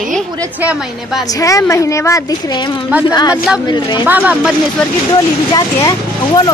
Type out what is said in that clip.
पूरे 6 महीने बाद। 6 महीने बाद दिख रहे हैं, मतलब बाबा मदमहेश्वर की डोली भी जाती है वो।